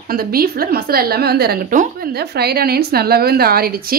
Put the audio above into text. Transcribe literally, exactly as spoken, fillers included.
அந்த பீஃபில் மசாலா எல்லாமே வந்து இறங்கட்டும். இந்த ஃப்ரைட் ஆனியன்ஸ் நல்லாவே வந்து ஆறிடுச்சு.